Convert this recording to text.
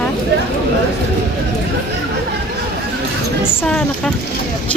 พิซซ่านะคะ